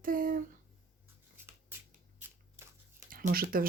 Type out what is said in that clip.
Можете.